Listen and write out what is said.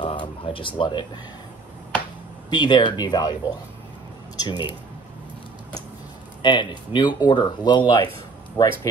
I just let it be there and be valuable to me. And new order, Lolife rice